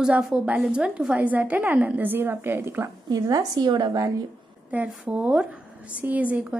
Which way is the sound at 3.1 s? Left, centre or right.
Right.